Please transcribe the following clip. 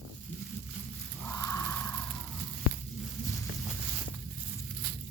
Wow.